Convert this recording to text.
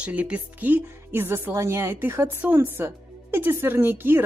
Лепестки и заслоняет их от солнца. Эти сорняки.